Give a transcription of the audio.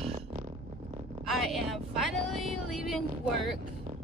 I am finally leaving work.